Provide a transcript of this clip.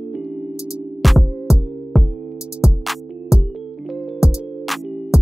(no speech)